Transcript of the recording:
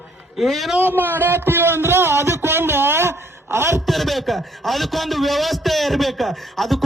ಏನೋ ಮಾಡತ್ತೀವ ಅಂದ್ರ ಅದಕ್ಕೊಂದು ಅರ್ಥ ಇರ್ಬೇಕ, ಅದಕ್ಕೊಂದು ವ್ಯವಸ್ಥೆ ಇರ್ಬೇಕ, ಅದಕ್ಕೊಂದು.